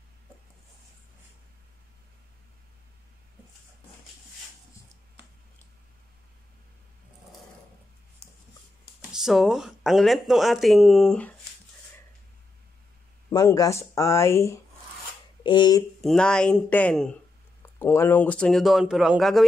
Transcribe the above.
So, ang length ng ating manggas ay 8, 9, 10. Kung anong gusto nyo doon. Pero ang gagawin